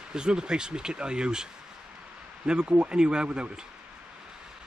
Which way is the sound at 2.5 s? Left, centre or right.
Right.